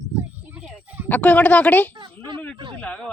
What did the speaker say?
അക്കു ഇങ്ങോട്ട് നോക്കടി.